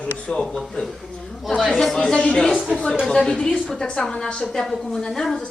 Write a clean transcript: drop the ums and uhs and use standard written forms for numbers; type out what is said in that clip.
Вже все оплатив. Так, і за відрізку так само наше теплокомуненерго.